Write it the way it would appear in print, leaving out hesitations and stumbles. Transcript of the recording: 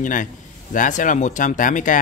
Như này, giá sẽ là 180k.